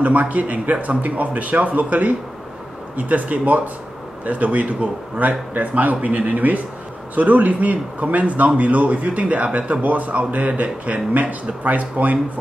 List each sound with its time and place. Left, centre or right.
0.0 s a man's voice: right